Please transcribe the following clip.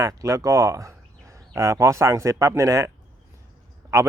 แล้วก็ พอสั่งเสร็จปั๊บเนี่ยนะฮะ เอาไป